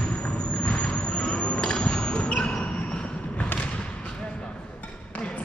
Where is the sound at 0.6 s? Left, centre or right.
Left.